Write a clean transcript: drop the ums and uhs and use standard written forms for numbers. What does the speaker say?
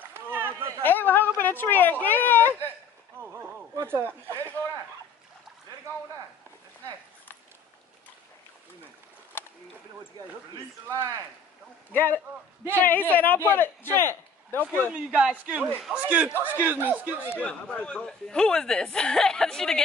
Ava hung up in a tree again. What's up? Let it go down. Let it go down. That's next. Wait a minute. You know what you guys hooked? Release the line. Got it. Trent, he said don't put it. Trent, don't put it. Excuse me, you guys. Excuse me. Excuse me. Excuse me. Who is this? She the